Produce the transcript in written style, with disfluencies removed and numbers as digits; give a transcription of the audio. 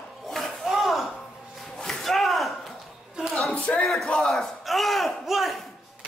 I'm Santa Claus! What?